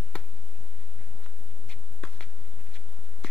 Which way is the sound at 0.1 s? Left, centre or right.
Left.